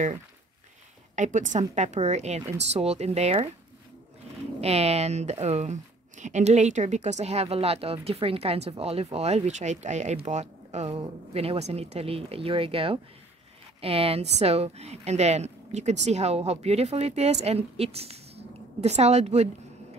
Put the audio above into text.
I put some pepper and salt in there, and later, because I have a lot of different kinds of olive oil, which I bought when I was in Italy a year ago, and then you could see how beautiful it is, and the salad would